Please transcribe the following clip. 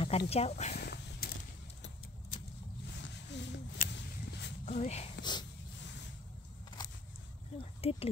กั๋นเจ้า โอ้ย ติดเห